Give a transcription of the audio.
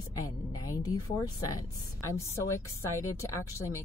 $94. I'm so excited to actually make